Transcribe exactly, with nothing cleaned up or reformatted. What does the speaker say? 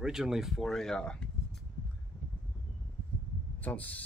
Originally for a, uh, it's on.